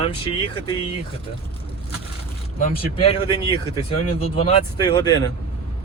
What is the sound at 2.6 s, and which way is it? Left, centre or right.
Speech, centre.